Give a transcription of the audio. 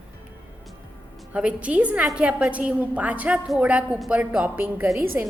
હવે ચીઝ નાખ્યા પછી હું પાછા થોડાક ઉપર ટોપિંગ કરીશ.